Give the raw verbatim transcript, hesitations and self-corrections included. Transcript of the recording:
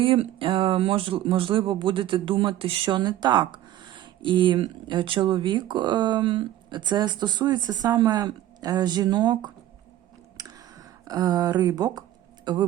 е, мож- можливо, будете думати, що не так. І е, чоловік, ем, це стосується саме е, жінок, е, рибок. Ви